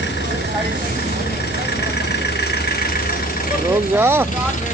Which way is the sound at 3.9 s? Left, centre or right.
Centre.